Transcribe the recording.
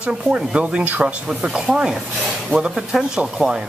It's important, building trust with the client or the potential client.